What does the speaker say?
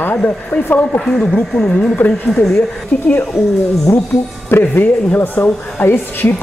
E falar um pouquinho do grupo no mundo para a gente entender o que o grupo prevê em relação a esse tipo.